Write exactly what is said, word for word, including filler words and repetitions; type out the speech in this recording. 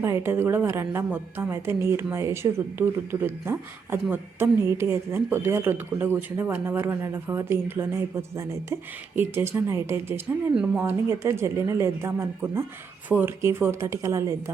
బయటది కూడా వరండా మొత్తం అయితే నీర్మా వేసి రుద్దు రుద్దు రుద్దిన అది మొత్తం నీట్గా అవుతుందని పొద్దుగాల రుద్దుకుంటూ కూర్చుంటే one hour one and half hour దీంట్లోనే అయిపోతుంది అని అయితే ఇది చేసిన, నైట్ అయితే చేసిన. నేను మార్నింగ్ అయితే జల్దీనే లేద్దాం అనుకున్నా, ఫోర్కి ఫోర్ థర్టీకి అలా లేద్దాం.